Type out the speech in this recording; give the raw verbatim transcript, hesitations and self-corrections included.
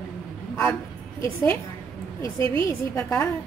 अब इसे इसे भी इसी प्रकार।